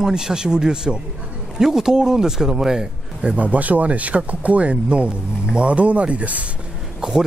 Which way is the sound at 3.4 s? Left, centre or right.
Right.